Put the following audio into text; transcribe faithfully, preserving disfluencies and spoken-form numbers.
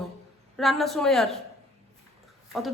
রান্নার সময় আর অত।